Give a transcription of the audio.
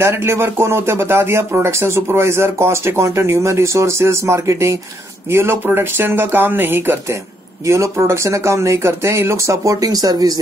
Direct labour कौन होते हैं बता दिया, production supervisor, cost accountant, human resource, sales, marketing. ये लोग प्रोडक्शन का काम नहीं करते हैं, ये लोग प्रोडक्शन का काम नहीं करते हैं, ये लोग सपोर्टिंग सर्विस।